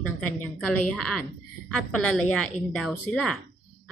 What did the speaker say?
Ng kanyang kalayaan at palalayain daw sila.